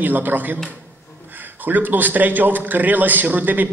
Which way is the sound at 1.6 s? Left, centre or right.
Right.